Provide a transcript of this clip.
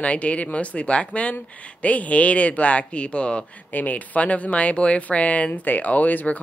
I dated mostly black men, they hated black people. They made fun of my boyfriends. They always were